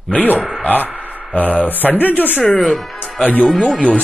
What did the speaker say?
没有了。反正就是有。